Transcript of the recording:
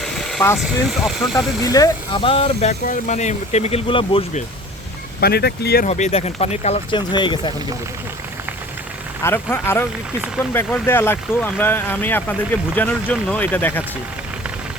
First rinse অপশনটাতে দিলে আবার ব্যাকওয়ার্ড মানে কেমিক্যালগুলো বসবে, পানিটা ক্লিয়ার হবে। এই দেখেন পানির কালার চেঞ্জ হয়ে গেছে এখন কিন্তু। আরও কিছুক্ষণ ব্যাকওয়ার্ড দেওয়া লাগতো, আমি আপনাদেরকে বোঝানোর জন্য এটা দেখাচ্ছি।